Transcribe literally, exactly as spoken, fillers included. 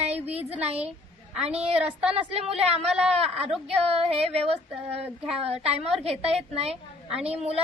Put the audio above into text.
नाही, वीज नाही आणि रस्ता नसल्यामुळे आम्हाला आरोग्य हे व्यवस्थ घ्या टायमावर घेता येत नाही आणि मुलं.